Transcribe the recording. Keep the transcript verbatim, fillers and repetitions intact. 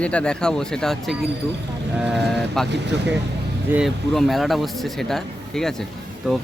যেটা দেখাবো সেটা হচ্ছে কিন্তু পাখির চোখে যে পুরো মেলাটা বসছে সেটা, ঠিক আছে? তো।